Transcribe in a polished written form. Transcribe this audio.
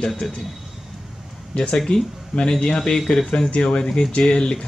जाते थे। जैसा कि मैंने यहाँ पे एक रेफरेंस दिया हुआ है, देखिए JL लिखा।